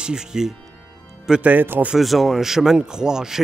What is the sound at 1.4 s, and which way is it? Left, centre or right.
Speech, right.